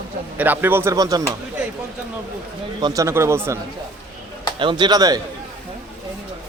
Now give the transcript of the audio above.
এটা আপনি বলছেন 55, 55 করে বলছেন। এখন যেটা দেয়।